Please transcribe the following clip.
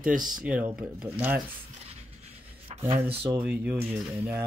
This, you know, but not in the Soviet Union. And now.